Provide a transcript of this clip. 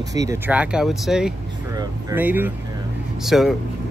Feet of track, I would say. True. Maybe. True, yeah. So.